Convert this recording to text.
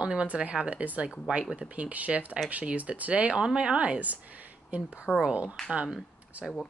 Only ones that I have that is like white with a pink shift. I actually used it today on my eyes in Pearl. So I